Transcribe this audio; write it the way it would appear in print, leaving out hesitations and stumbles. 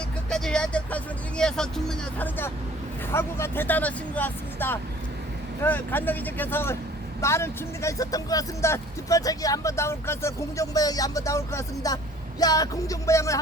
끝까지 해야 될 것 같습니다. 링에서 죽느냐 사느냐 각오가 대단하신 것 같습니다. 간명이님께서 많은 준비가 있었던 것 같습니다. 뒷발차기 한번 나올 것 같습니다. 공정부양이 한번 나올 것 같습니다. 야, 공정부양을.